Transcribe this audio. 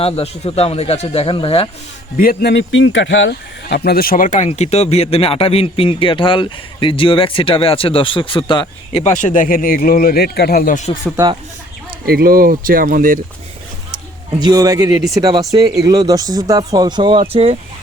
দর্শক শ্রোতা, আমাদের কাছে দেখেন ভাইয়া ভিয়েতনামি পিঙ্ক কাঁঠাল, আপনাদের সবার কাঙ্ক্ষিত ভিয়েতনামি আটাবিহীন পিঙ্ক কাঁঠাল জিও ব্যাগ সেটআপে আছে দর্শক শ্রোতা। এ পাশে দেখেন এগুলো হলো রেড কাঁঠাল দর্শক শ্রোতা, এগুলো হচ্ছে আমাদের জিও ব্যাগের রেডি সেটআপ আছে। এগুলো দর্শক শ্রোতা ফলসহ আছে।